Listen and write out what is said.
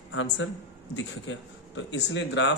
Answer दिख गया। तो इसलिए ग्राफ।